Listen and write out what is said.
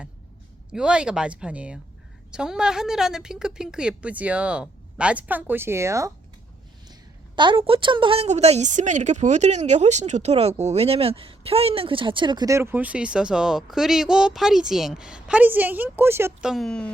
요 아이가 마지판이에요. 정말 하늘하늘 핑크핑크 예쁘지요. 마지판 꽃이에요. 따로 꽃 첨부 하는 것보다 있으면 이렇게 보여드리는 게 훨씬 좋더라고. 왜냐면 펴있는 그 자체를 그대로 볼 수 있어서. 그리고 파리지앵 흰 꽃이었던.